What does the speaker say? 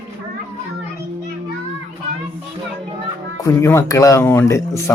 കുഞ്ഞു മക്കളാകുകൊണ്ട്.